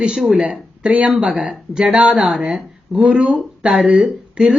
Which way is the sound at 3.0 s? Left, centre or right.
Right.